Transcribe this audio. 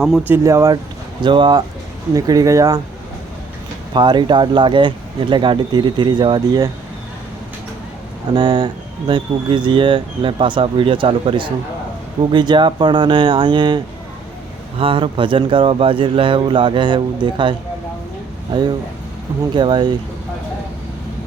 અમુ ચિલિયાવાડ જવા નીકળી ગયા. ફારી ટાઢ લાગે એટલે ગાડી ધીરે ધીરે જવા દઈએ અને ત્યાં પૂગી જઈએ એટલે પાછા વીડિયો ચાલુ કરીશું. પૂગી જા પણ અને અહીંયા હા હારું ભજન કરવા બાજી એટલે એવું લાગે છે, એવું દેખાય. આયું શું કહેવાય.